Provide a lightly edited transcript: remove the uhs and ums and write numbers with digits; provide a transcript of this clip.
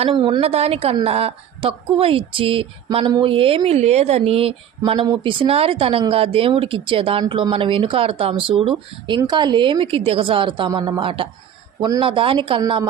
మనం ఉన్నదానికన్నా తక్కువ ఇచ్చి మనము ఏమీ లేదని మనము పిసినారితనంగా దేవుడికి ఇచ్చే దాంట్లో మనం వెనుకాడుతాము చూడు, ఇంకా లేమికి దిగజారుతామన్నమాట. ఉన్నదానికన్నా.